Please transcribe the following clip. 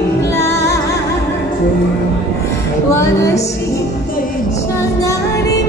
蓝，我的心向哪里？